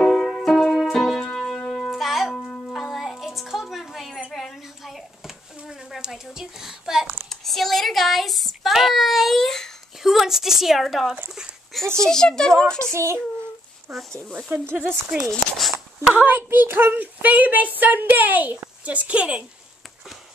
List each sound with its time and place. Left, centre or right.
0.0 s music: centre
0.9 s keyboard: centre
1.9 s music: centre
4.3 s a sound: centre
7.2 s child singing: centre
10.0 s a sound: centre
12.0 s a child's voice: centre
12.9 s a child's voice: right
13.9 s speech: centre
14.5 s a woman's voice: right
15.2 s speech: centre
16.1 s a woman's voice: right